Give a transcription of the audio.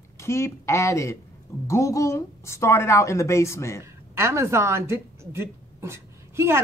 Keep at it. Google started out in the basement. Amazon did he had